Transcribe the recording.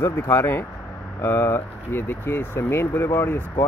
दिखा रहे हैं। ये देखिए, इससे मेन बुलेवार्ड, ये।